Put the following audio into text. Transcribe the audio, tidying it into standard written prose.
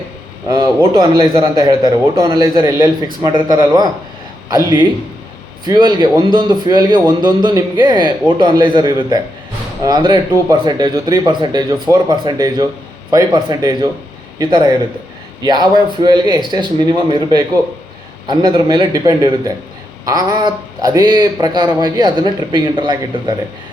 ಓಟೋ analyser ಅಂತ ಹೇಳ್ತಾರೆ. ಓಟೋ analyser ಎಲ್ಲೆಲ್ಲಿ ಫಿಕ್ಸ್ ಮಾಡಿರ್ತಾರಲ್ವ, ಅಲ್ಲಿ ಫ್ಯೂಯಲ್ಗೆ ಒಂದೊಂದು ಫ್ಯೂಯಲ್ಗೆ ಒಂದೊಂದು ನಿಮಗೆ ಓಟೋ ಅನಲೈಸರ್ ಇರುತ್ತೆ. ಅಂದರೆ 2%, 3%, 4%, 5% ಈ ಥರ ಇರುತ್ತೆ. ಯಾವ ಫ್ಯೂಯಲ್ಗೆ ಎಷ್ಟೆಷ್ಟು ಮಿನಿಮಮ್ ಇರಬೇಕು ಅನ್ನೋದ್ರ ಮೇಲೆ ಡಿಪೆಂಡ್ ಇರುತ್ತೆ. ಅದೇ ಪ್ರಕಾರವಾಗಿ ಅದನ್ನು ಟ್ರಿಪ್ಪಿಂಗ್ ಇಂಟರ್ಲಾಕ್ ಇಟ್ಟಿರ್ತಾರೆ.